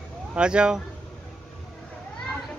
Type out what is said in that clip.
आ जाओ।